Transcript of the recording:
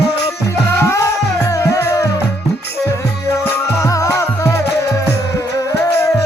পিতাকে, সেবিও মাতাকে।